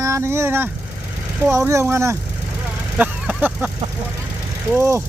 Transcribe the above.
งานอย่างนี้เลยนะ โอ้ เอาเรื่องเหมือนกันนะ โอ้